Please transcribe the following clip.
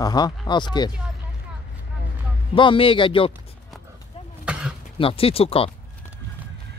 Aha, azt kér. Van még egy ott. Na, cicuka.